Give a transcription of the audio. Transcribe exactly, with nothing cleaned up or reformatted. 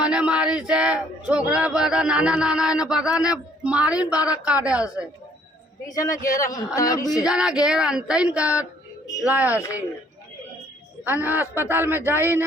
મને મારી છે, છોકરા બધા નાના નાના, એને બધાને મારીને બહાર કાઢ્યા છે. બીજાના ઘેર અને બીજાના ઘેર અંતાઈને લાયા છે અને અસ્પતાલમાં જઈને.